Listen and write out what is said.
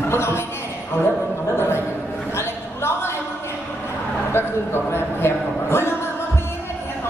มึงเอาไงแน่เนี่ย เอาแล้วเอาแล้วอะไร อะไรร้องอะไรมึงเนี่ย ก็ขึ้นของแรมแคมของ เฮ้ยแล้วมันมีแค่แค่ส